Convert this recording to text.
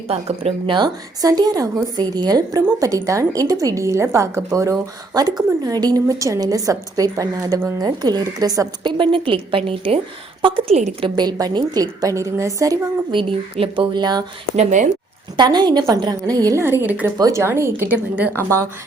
பார்க்க போகிறோம்னா சந்தியா ராகம் சீரியல் ப்ரொமோ பற்றி தான் இந்த வீடியோவில் பார்க்க போகிறோம். அதுக்கு முன்னாடி நம்ம சேனலை சப்ஸ்கிரைப் பண்ணாதவங்க கீழே இருக்கிற சப்ஸ்கிரைப் பண்ண கிளிக் பண்ணிவிட்டு பக்கத்தில் இருக்கிற பெல் பண்ணி கிளிக் பண்ணிடுங்க. சரி வாங்க வீடியோக்குள்ளே போகலாம். நம்ம தனா என்ன பண்ணுறாங்கன்னா, எல்லாரும் இருக்கிறப்போ ஜானகி கிட்ட வந்து, அம்மா